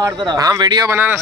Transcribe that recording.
हाँ, वीडियो बनाना।